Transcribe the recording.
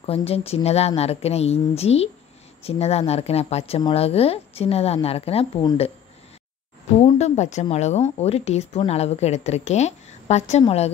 கொஞ்சம் சின்னதாக நறுக்கின இஞ்சி, சின்னதாக நறுக்கின பச்சை மிளகு, சின்னதாக நறுக்கின பூண்டு. பூண்டும் பச்சை மிளகும் 1 டீஸ்பூன் அளவுக்கு எடுத்திருக்கேன். பச்சை மிளகு.